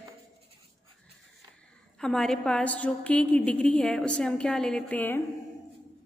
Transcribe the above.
हमारे पास जो k की डिग्री है उसे हम क्या ले लेते हैं?